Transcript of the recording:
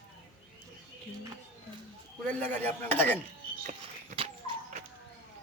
পুরের গাড়ি আপনার দেখেন।